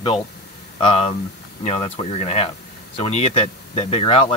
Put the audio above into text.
Built, you know, that's what you're going to have. So when you get that bigger outlet